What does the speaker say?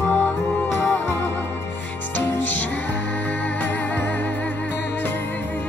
Still shine.